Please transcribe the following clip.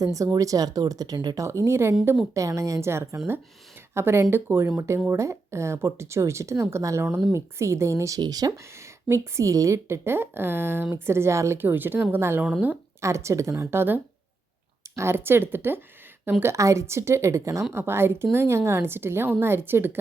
എസൻസും കൂടി ചേർത്ത് കൊടുത്തിട്ടുണ്ട് കേട്ടോ. ഇനി 2 മുട്ടയാണ് ഞാൻ ചേർക്കുന്നത്. അപ്പോൾ 2 കോഴിമുട്ടയും കൂടെ പൊട്ടിച്ചൊഴിച്ചിട്ട് നമുക്ക് നല്ലോണം ഒന്ന് മിക്സ് ചെയ്തതിന് ശേഷം മിക്സിയിൽ ഇട്ടിട്ട് മിക്സിയുടെ ജാറിലേക്ക് ഒഴിച്ചിട്ട് നമുക്ക് നല്ലോണം ഒന്ന് അരച്ചെടുക്കണം കേട്ടോ. അത് അരച്ചെടുത്തിട്ട് നമുക്ക് അരിച്ചിട്ട് എടുക്കണം. അപ്പോൾ അരിക്കുന്നത് ഞാൻ കാണിച്ചിട്ടില്ല, ഒന്ന് അരിച്ചെടുക്കുക.